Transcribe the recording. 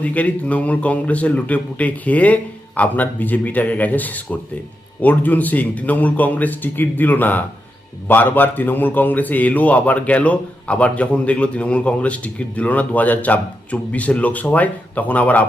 অধিকারী তৃণমূল কংগ্রেসের লুটে পুটে খেয়ে আপনার বিজেপিটাকে গেছে শেষ করতে। অর্জুন সিং তৃণমূল কংগ্রেস টিকিট দিল না, বারবার তৃণমূল কংগ্রেসে এলো আবার গেল, আবার যখন দেখলো তৃণমূল কংগ্রেস টিকিট দিল না 2024-এর লোকসভায়, তখন আবার।